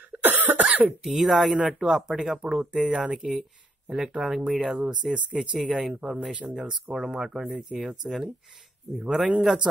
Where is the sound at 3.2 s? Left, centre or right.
Centre; by 6.7 s right.